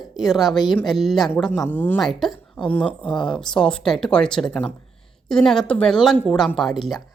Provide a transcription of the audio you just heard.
ഈ റവയും എല്ലാം കൂടെ നന്നായിട്ട് ഒന്ന് സോഫ്റ്റായിട്ട് കുഴച്ചെടുക്കണം. ഇതിനകത്ത് വെള്ളം കൂടാൻ പാടില്ല.